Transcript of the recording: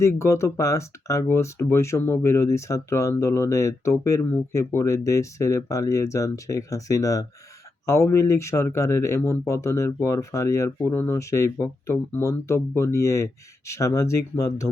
গত ৫ আগস্ট বৈষম্যবিরোধী ছাত্র আন্দোলনে তোপের মুখে পড়ে দেশ ছেড়ে পালিয়ে যান শেখ হাসিনা। আওয়ামী লীগ সরকারের এমন পতনের পর ফারিয়ার পুরনো সেই মন্তব্য নিয়ে সামাজিক মাধ্যমে।